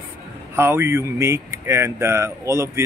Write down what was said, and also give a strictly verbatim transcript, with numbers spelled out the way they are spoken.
How you make and uh, all of this.